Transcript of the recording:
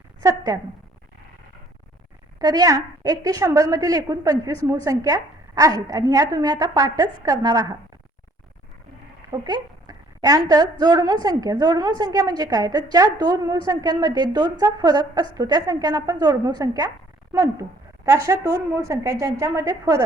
97. तर या 1 ते 100मधील एकूण 25 मूळ संख्या आहेत आणि ह्या तुम्ही आता पाठच करणार आहात. ओके. यानंतर जोडमूळ संख्या. जोडमूळ संख्या म्हणजे काय? तर ज्या दोन मूळ संख्यांमध्ये दोनचा फरक असतो त्या संख्यांना आपण जोडमूळ संख्या म्हणतो. तर अशा दोन मूळ संख्या ज्यांच्यामध्ये फरक